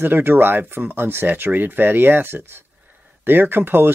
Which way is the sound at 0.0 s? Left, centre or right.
Right.